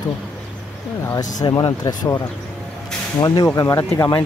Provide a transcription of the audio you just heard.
A veces se demoran 3 horas. Un ómnibus que prácticamente